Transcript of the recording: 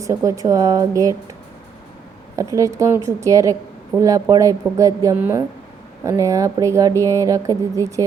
શકો છો આ ગેટ. એટલે જ કહું છું, ક્યારેક ભૂલા પડાય ભોગાત ગામમાં. અને આપણી ગાડી અહીં રાખી દીધી છે.